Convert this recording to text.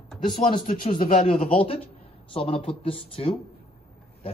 This one is to choose the value of the voltage. So I'm going to put this 2.